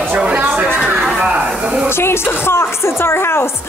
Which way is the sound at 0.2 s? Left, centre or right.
Right.